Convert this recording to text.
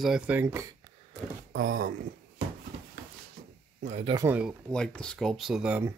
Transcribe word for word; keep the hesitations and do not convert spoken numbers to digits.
I think. Um, I definitely like the sculpts of them.